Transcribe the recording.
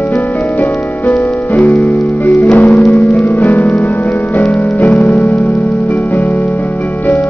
(no speech)